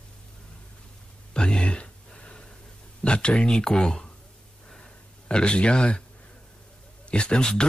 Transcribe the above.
Panie naczelniku, ależ ja jestem z